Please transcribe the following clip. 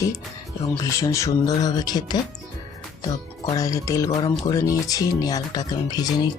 এবং ভীষণ সুন্দর হবে খেতে। তো কড়াইতে তেল গরম করে নিয়েছি, নিয়ে আলুটাকে আমি ভেজে নিচ্ছি।